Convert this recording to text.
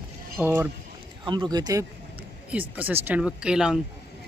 और हम रुके थे इस बस स्टैंड पर केलांग।